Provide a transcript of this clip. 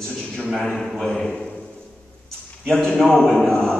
Such a dramatic way. You have to know when